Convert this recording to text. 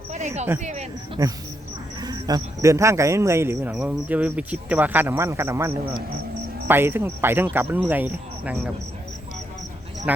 บ่ได้ของเซเว่น เอาเดินทางไกลมันเมื่อยหรือพี่น้องมันจะไปคิดแต่ว่าค่าน้ำมันค่าน้ำมันหรือเปล่า ไปทั้งไปทั้งกลับมันเมื่อยเด้นั่งครับ